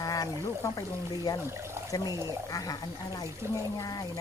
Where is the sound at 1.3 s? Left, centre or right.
Left.